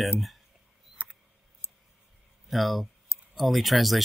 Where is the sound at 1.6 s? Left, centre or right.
Left.